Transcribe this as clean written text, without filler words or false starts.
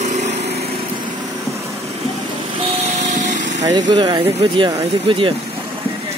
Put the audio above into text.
আহি থাকিব, আহি থাকিব দিয়া, আহি থাকিব দিয়া।